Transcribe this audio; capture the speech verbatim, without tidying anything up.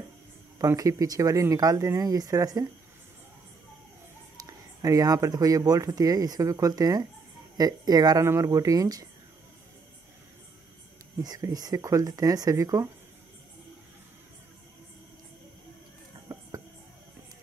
पंखी पीछे वाली निकाल देने हैं इस तरह से। और यहाँ पर देखो ये बोल्ट होती है, इसको भी खोलते हैं ग्यारह नंबर गोटी इंच, इसको इससे खोल देते हैं सभी को।